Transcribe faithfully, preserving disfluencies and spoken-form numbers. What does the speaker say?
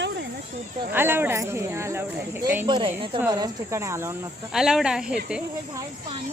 Allowed आहे, allowed आहे. काही ते बरं आहे, नाही तर बऱ्याच ठिकाणी अलाउड नसतं. अलाउड आहे ते. हे झाड पाणी.